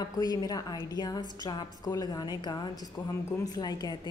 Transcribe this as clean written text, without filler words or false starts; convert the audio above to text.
आपको ये मेरा आइडिया स्ट्रैप्स को लगाने का, जिसको हम गुम सिलाई कहते